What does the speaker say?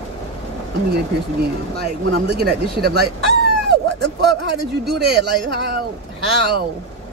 I'm gonna get it pierced again. Like, when I'm looking at this shit, I'm like, ah, what the fuck? How did you do that? Like, how?